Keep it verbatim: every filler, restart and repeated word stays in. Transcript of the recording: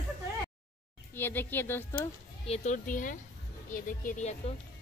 ये देखिए दोस्तों, ये तोड़ दी है। ये देखिए रिया को।